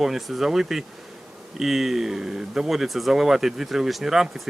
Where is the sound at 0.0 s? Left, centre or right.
Centre.